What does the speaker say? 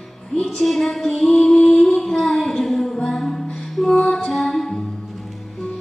もう一度君に会える One more time.